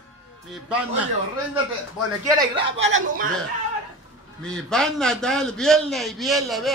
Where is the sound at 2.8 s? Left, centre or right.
Right.